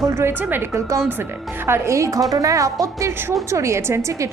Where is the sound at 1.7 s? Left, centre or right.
Right.